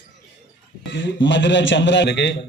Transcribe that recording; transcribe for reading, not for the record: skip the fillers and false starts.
Madhira Chandra.